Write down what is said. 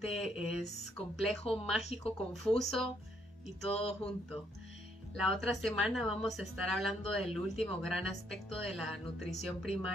Es complejo, mágico, confuso y todo junto. La otra semana vamos a estar hablando del último gran aspecto de la nutrición primaria.